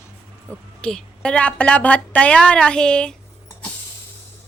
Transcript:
Okay, तर आपला भात तयार आहे.